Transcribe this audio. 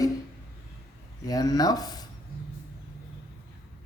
NF.